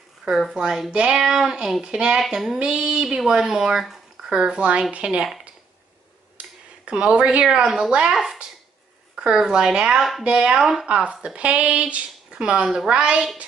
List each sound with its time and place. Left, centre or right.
0.6 s speech: centre
6.9 s speech: right
10.6 s speech: centre